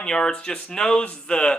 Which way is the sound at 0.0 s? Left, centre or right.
Centre.